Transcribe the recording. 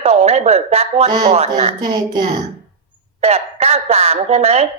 ส่งให้เบิกทรัพย์งวดก่อนน่ะ ใช่จ้ะ 893ใช่ไหม